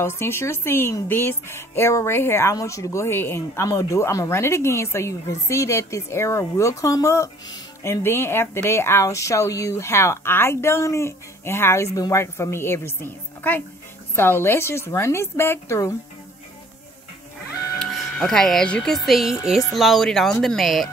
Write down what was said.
Since you're seeing this error right here, I want you to go ahead and I'm gonna run it again so you can see that this error will come up. And then after that, I'll show you how I done it and how it's been working for me ever since. Okay, so let's just run this back through. Okay, as you can see, it's loaded on the mat.